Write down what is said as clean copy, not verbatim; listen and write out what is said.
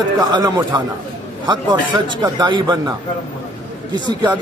का अलम उठाना, हक और सच का दाई बनना, किसी के आगे।